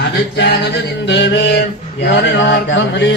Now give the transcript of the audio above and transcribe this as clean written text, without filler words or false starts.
ఆదిత్యానదితిం దేవీం యోనినోర్ధ్వముదీ.